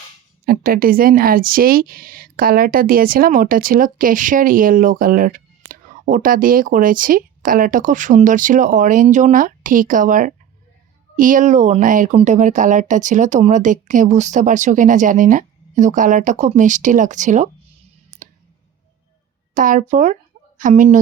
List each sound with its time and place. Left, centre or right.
0.4 s speech: right
19.5 s a woman's voice: right